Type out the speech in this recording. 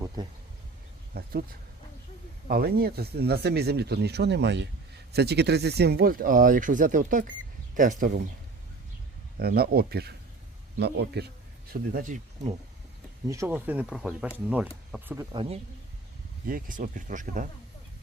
Бути. А тут. Але ні, то на самій землі тут нічого немає. Це тільки 37 вольт, а якщо взяти отак тестером на опір сюди, значить, ну, нічого сюди не проходить. Бачите, ноль. Абсолютно. А ні, є якийсь опір трошки, так? Да?